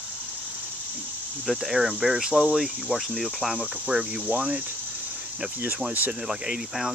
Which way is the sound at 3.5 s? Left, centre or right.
Right.